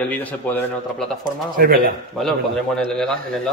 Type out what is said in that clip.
El vídeo se puede ver en otra plataforma. Es verdad. ¿Vale? Lo pondremos en el enlace.